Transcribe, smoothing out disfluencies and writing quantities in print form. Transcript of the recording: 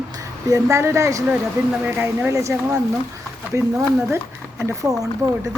എന്തായാലും ഒരാഴ്ചയിൽ വരും. അപ്പോൾ ഇന്ന് കഴിഞ്ഞ വെള്ളിയാഴ്ച ഞങ്ങൾ വന്നു. അപ്പോൾ ഇന്ന് വന്നത് എന്റെ ഫോൺ പോയിട്ട്.